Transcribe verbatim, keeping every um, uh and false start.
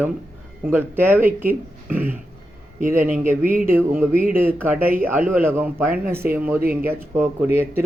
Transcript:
உங்கள் தேவைக்கு இதை நீங்கள் வீடு, உங்கள் வீடு, கடை, அலுவலகம், பயணம் செய்யும் போது எங்கேயாச்சும் போகக்கூடிய திரு.